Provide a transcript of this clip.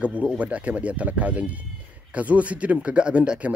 Ga buro ubar da aka yi ma ɗiyan talaka zangi. Ka zo Sijirim ka ga abin da aka yi.